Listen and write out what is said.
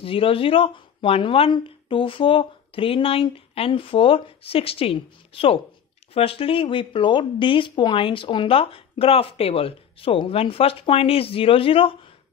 0 0, 1 1, 2 4, 3 9 and 4 16. So firstly we plot these points on the graph table. So when first point is 0 0,